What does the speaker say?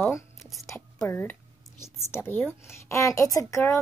It's a type of bird. It's W. And it's a girl.